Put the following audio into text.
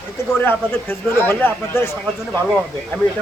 এতে করে আপনাদের ফেস ভ্যালু হলে আপনাদের সবার জন্য ভালো হবে। আমি এটা।